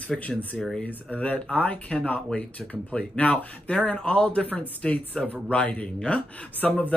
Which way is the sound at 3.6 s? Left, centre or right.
Left.